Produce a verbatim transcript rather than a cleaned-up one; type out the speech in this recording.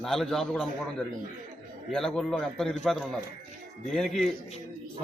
నాలుగు జాబులు కూడా అమ్ముకోవడం జరిగింది. ఏలగూరులో ఎంతో నిరుపేదలు ఉన్నారు. దేనికి?